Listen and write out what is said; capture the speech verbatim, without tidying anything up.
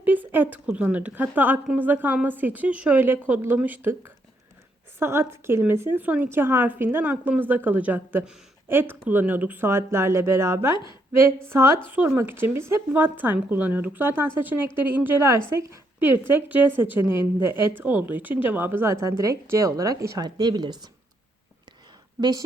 Biz at kullanırdık. Hatta aklımızda kalması için şöyle kodlamıştık. Saat kelimesinin son iki harfinden aklımızda kalacaktı. At kullanıyorduk saatlerle beraber ve saat sormak için biz hep what time kullanıyorduk. Zaten seçenekleri incelersek bir tek C seçeneğinde at olduğu için cevabı zaten direkt C olarak işaretleyebiliriz.